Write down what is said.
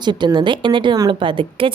ചുറ്റുന്നത്. എന്നിട്ട് നമ്മൾ പതുക്കെ.